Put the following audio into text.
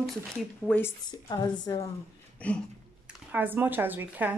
To keep waste as much as we can.